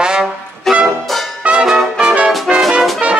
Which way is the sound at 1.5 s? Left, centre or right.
Centre.